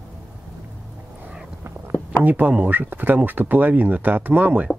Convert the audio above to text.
Не поможет, потому что половина-то от мамы.